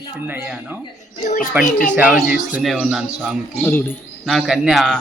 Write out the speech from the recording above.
అయ్యాను. అప్పటి నుంచి సేవ చేస్తూనే ఉన్నాను స్వామికి. నాకు అన్ని.